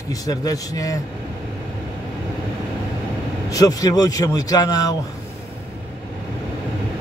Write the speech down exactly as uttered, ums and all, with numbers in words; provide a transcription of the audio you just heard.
Serdecznie. Subskrybujcie mój kanał.